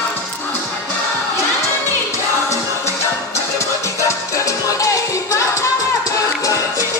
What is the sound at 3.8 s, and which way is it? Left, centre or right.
Music, left.